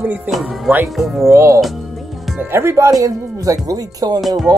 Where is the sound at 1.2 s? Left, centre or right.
Right.